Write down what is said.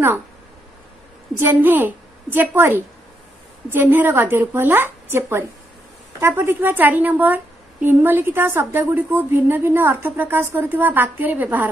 ଯେହ୍ନେ, ଯେପରି। ଯେହ୍ନେର ଗଦ୍ୟ ରୂପ ହେଲା ଯେପରି। ତାପରେ ଦେଖିବା 4 ନମ୍ବର, ନିମ୍ନଲିଖିତ ଶବ୍ଦ ଗୁଡ଼ିକୁ ଭିନ୍ନ ଭିନ୍ନ ଅର୍ଥ ପ୍ରକାଶ କରୁଥିବା ବାକ୍ୟରେ ବ୍ୟବହାର।